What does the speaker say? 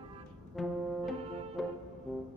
(no speech)